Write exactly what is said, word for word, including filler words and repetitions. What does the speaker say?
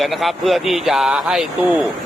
นะครับ เพื่อที่จะให้ตู้